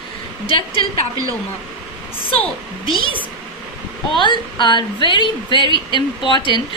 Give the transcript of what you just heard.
Ductal papilloma. So these all are very, very important.